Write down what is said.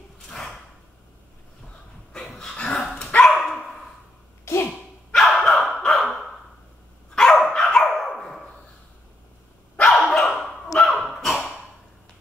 Get it.